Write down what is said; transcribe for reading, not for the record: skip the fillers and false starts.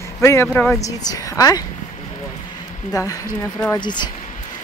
Время проводить. А? Да, время проводить.